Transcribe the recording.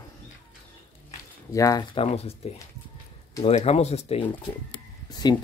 Ya estamos, lo dejamos sin.